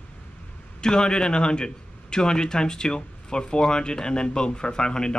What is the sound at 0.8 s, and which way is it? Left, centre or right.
Speech, left.